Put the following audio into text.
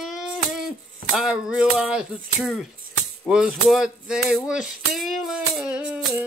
I realized the truth was what they were stealing.